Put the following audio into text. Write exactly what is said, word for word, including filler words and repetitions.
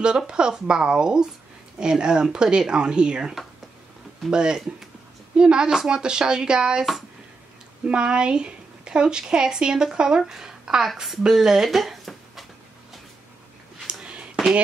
Little puff balls and um, put it on here. But you know, I just want to show you guys my Coach Cassie in the color Oxblood. And